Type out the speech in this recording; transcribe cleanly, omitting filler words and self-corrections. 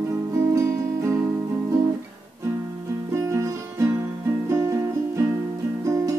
(no speech)